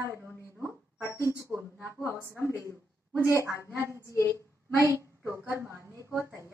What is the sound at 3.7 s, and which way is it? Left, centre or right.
A woman's voice, right.